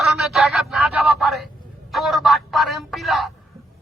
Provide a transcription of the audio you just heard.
ধরনের জায়গা না যাওয়া পারে। চোর বাটপার এমপিরা।